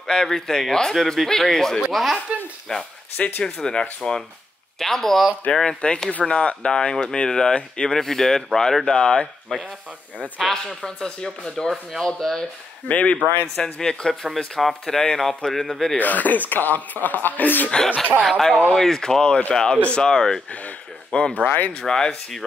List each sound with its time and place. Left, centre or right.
0.0 s speech: centre
2.7 s speech: centre
12.8 s speech: left; by 16.0 s centre
16.0 s speech: left
17.6 s speech: centre
18.2 s speech: centre
21.1 s speech: left